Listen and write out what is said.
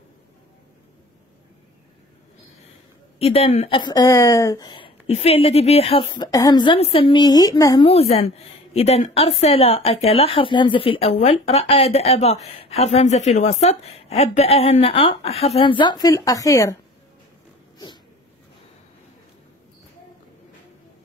إذا الفعل الذي بحرف همزة نسميه مهموزا. إذا أرسل أكل حرف الهمزة في الأول، رأى دأب حرف همزة في الوسط، عبأ هنأ حرف همزة في الأخير.